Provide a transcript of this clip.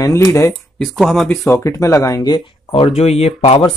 Main lead है इसको हम अभी सॉकेट में लगाएंगे और जो ये पावर।